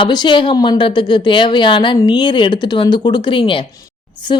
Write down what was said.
அபிஷேகம் பண்ணுறதுக்கு தேவையான நீர் எடுத்துட்டு வந்து கொடுக்குறீங்க.